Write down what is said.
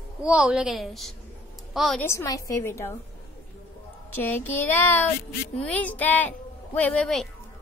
Whoa, look at this. Oh, this is my favorite though. Check it out. Who is that? Wait, wait, wait.